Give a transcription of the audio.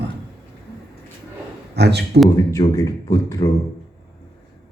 আজ গোবিন্দ যোগীর পুত্র।